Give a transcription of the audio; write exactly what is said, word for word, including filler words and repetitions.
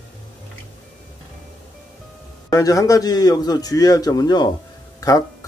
자, 이제 한 가지 여기서 주의해야 할 점은요. 각